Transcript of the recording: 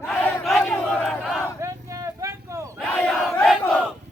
ಬೇಕೇ ಬೇಕು.